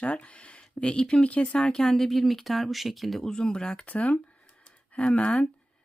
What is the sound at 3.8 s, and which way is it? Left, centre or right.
Speech, left.